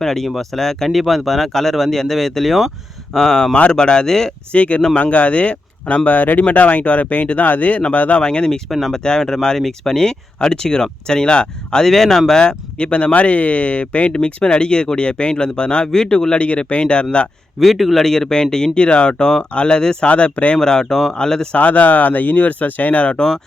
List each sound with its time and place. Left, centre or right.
0.0 s speech: centre
4.5 s speech: left
6.1 s speech: left
8.2 s speech: left
8.7 s speech: centre
9.9 s speech: centre
12.8 s speech: left
14.1 s speech: left
17.6 s speech: centre
18.0 s speech: centre
20.1 s speech: left
20.6 s speech: centre
21.5 s speech: left